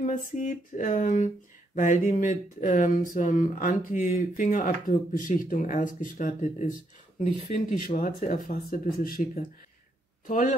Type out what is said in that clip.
Man sieht, weil die mit so einem Anti-Fingerabdruckbeschichtung ausgestattet ist. Und ich finde die schwarze fast ein bisschen schicker. Toll.